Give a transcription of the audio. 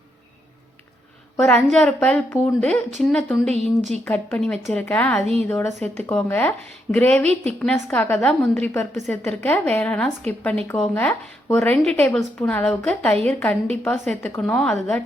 ஒரு 5-6 பல் பூண்டு, சின்ன துண்டு இஞ்சி கட் பண்ணி வச்சுருக்கேன், அதையும் இதோட சேர்த்துக்கோங்க. கிரேவி திக்னஸ்க்காக தான் முந்திரி பருப்பு சேர்த்துருக்கேன், வேணான்னா ஸ்கிப் பண்ணிக்கோங்க. ஒரு 2 டேபிள் ஸ்பூன் அளவுக்கு தயிர் கண்டிப்பாக சேர்த்துக்கணும், அதுதான்.